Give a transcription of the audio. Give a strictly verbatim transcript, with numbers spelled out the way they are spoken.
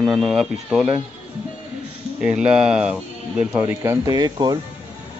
Una nueva pistola, es la del fabricante Ecol.